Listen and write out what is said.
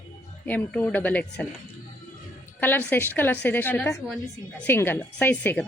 M to XXL. Colours ಎಷ್ಟು colours ಇದೆ Shweta? Only single. Single size ಸಿಗುತ್ತೆ.